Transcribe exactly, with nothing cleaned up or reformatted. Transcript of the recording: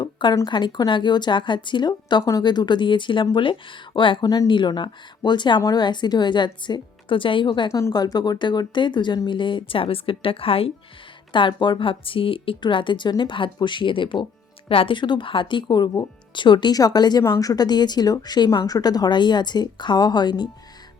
কারণ খানিকক্ষণ আগে ও চা খাচ্ছিল, তখন ওকে দুটো দিয়েছিলাম বলে ও এখন আর নিল না, বলছে আমারও অ্যাসিড হয়ে যাচ্ছে। তো যাই হোক, এখন গল্প করতে করতে দুজন মিলে চা বিস্কুটটা খাই। তারপর ভাবছি একটু রাতের জন্যে ভাত বসিয়ে দেব। রাতে শুধু ভাতই করব। ছোটি সকালে যে মাংসটা দিয়েছিল সেই মাংসটা ধরাই আছে, খাওয়া হয়নি।